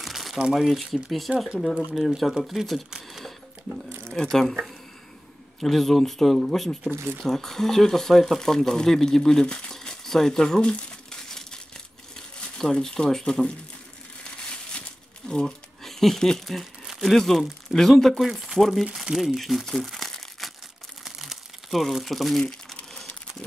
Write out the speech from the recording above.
Там овечки 50, что ли, рублей, утята 30. Это лизун стоил 80 рублей. Так. Все это с сайта Панда. Лебеди были с сайта Жум. Так, доставай, что там. О. Лизун. Лизун такой в форме яичницы. Тоже вот что-то мы.